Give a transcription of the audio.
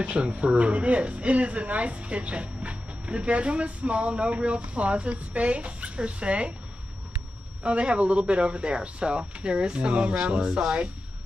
Kitchen for... It is. It is a nice kitchen. The bedroom is small, no real closet space per se. Oh, they have a little bit over there, so there is some around the side.